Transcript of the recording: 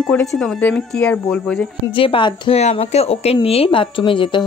করেছি তোমাদের আমি কি আর বলবো, যে বাধ্য হয়ে আমাকে ওকে নিয়েই বাথরুমে যেতে।